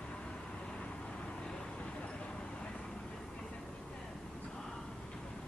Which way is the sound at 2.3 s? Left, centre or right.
Centre.